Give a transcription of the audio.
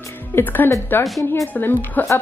It's kind of dark in here, so let me put up